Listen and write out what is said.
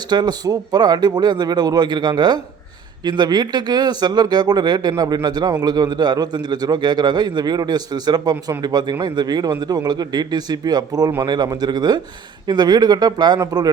ஸ்டைலில் சூப்பராக அடிப்பொலியாக அந்த வீடை உருவாக்கியிருக்காங்க. இந்த வீட்டுக்கு செல்லர் கேட்கக்கூடிய ரேட் என்ன அப்படின்னாச்சுன்னா, உங்களுக்கு வந்துட்டு 65 லட்ச ரூபா கேட்குறாங்க. இந்த வீடுடைய சிறப்பம்சம் அப்படி பார்த்தீங்கன்னா, இந்த வீடு வந்துட்டு உங்களுக்கு டிடிசிபி அப்ரூவல் மனையில் அமைஞ்சிருக்குது. இந்த வீடு கட்ட பிளான் அப்ரூவல்.